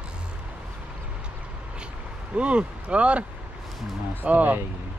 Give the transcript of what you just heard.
और? मस्त।